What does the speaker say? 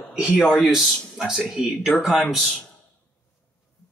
He argues, I say he, Durkheim's